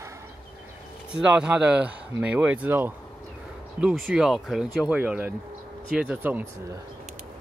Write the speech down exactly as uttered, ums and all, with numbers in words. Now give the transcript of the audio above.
知道它的美味之后，陆续哦，可能就会有人接着种植了。